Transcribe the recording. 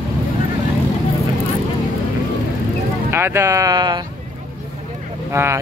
Ada. Nah,